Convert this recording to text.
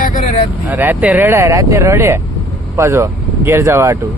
રાતે રડાય, રાતે રડે પાછો ઘેર જવા હાટું.